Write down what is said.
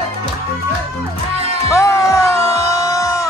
Oh!